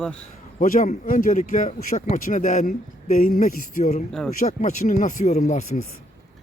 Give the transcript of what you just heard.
Hocam, öncelikle Uşak maçına değinmek istiyorum. Evet. Uşak maçını nasıl yorumlarsınız?